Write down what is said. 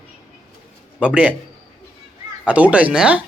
बाबडे, आता उठायचं नाही हा?